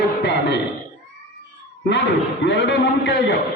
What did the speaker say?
ಹೋಗ್ತಾನೆ. ನೋಡ್ರಿ, ಎರಡು ನಮ್ಮ ಕೈಗೆ.